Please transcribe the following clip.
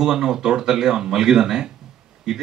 ಅನ್ನೋ ತೋಟದಲ್ಲಿ ಅವ್ನು ಮಲಗಿದಾನೆ. ಇದೇ.